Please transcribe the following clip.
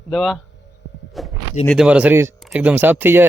દવા, જેનાથી તમારું શરીર એકદમ સાફ થઈ જાય.